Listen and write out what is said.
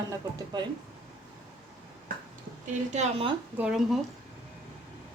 রান্না করতে পারেন। তেলটা আমার গরম হোক।